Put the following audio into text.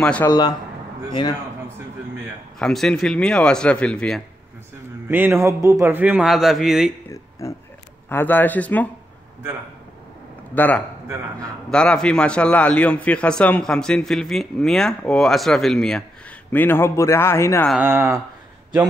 ما شاء الله هنا. 50%. 50% و10%. 50%. مين حبه perfume هذا في هذا إيش اسمه؟ درع. درع. درع، نعم. درع في ما شاء الله اليوم في خصم 50% و10%. مين حبه ريحة هنا. جنب.